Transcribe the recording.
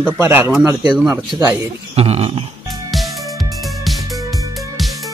പരാഗണം നടത്തിയത് നിറച്ച് കായായിരിക്കും.